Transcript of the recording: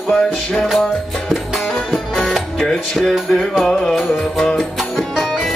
Başıma geç geldim ama.